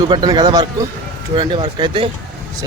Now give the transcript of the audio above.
చూపెట్టాను కదా వర్క్, చూడండి వర్క్ అయితే.